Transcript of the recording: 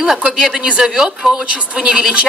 К обеду не зовёт, по отчеству не величает.